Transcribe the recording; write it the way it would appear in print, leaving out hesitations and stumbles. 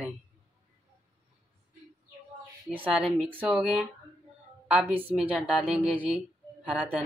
ये सारे मिक्स हो गए हैं। अब इसमें डालेंगे जी हरा धनिया।